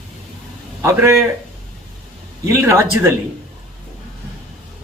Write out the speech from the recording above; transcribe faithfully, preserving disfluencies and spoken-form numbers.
ಆದರೆ ಇಲ್ಲಿ ರಾಜ್ಯದಲ್ಲಿ.